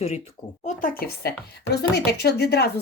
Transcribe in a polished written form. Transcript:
Рідку. Отак і все. Розумієте, якщо відразу